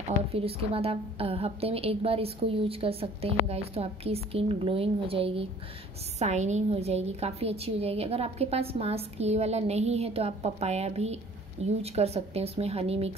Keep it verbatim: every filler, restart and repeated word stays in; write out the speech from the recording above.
और फिर उसके बाद आप हफ्ते में एक बार इसको यूज कर सकते हैं गाइस, तो आपकी स्किन ग्लोइंग हो जाएगी, शाइनिंग हो जाएगी, काफ़ी अच्छी हो जाएगी। अगर आपके पास मास्क ये वाला नहीं है तो आप पपाया भी यूज कर सकते हैं, उसमें हनी मिक्स।